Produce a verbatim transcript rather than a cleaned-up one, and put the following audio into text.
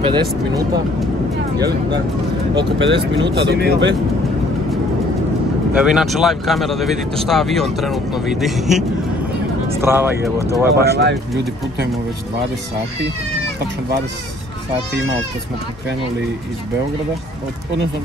pedeset minuta, je li? Da. Oko pedeset minuta do Kube. Evo inače live kamera da vidite šta avion trenutno vidi. Strava jebote, ovo je baš live. Ljudi, putujemo već dvadeset sati. Tačno dvadeset sati ima od kad smo krenuli iz Beograda. Odnosno.